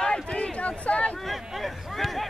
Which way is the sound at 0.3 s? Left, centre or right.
Left.